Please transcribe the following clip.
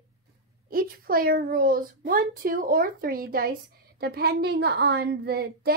Each player rolls 1, 2, or 3 dice depending on the